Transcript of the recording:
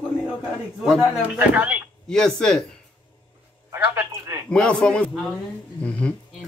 Yes, sir. Mwen anfòm wi.